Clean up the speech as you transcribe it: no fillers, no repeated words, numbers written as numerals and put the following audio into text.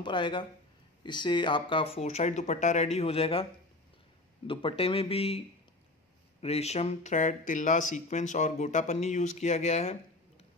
पर आएगा। इससे आपका फोर साइड दुपट्टा रेडी हो जाएगा। दुपट्टे में भी रेशम, थ्रेड, तिल्ला, सीक्वेंस और गोटा पन्नी यूज़ किया गया है।